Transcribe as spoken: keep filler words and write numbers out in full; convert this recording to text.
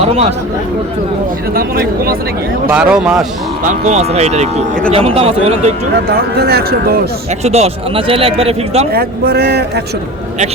বারো মাস। এটা দাম অনেক কম আছে নাকি? বারো মাস। দাম কম আছে ভাই এটার একটু। কেমন দাম আছে বলেন তো একটু? দাম তাহলে একশো দশ। একশো দশ। আর না চাইলে একবারে ফিক্স দাম? একবারে একশো। একশো।